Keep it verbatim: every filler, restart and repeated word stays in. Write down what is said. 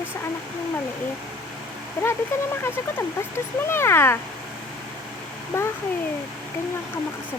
Sa anak niyong maliit. Grabe ka naman kasagot, ang bastos mo na. Bakit? Ganyan ka makasagot.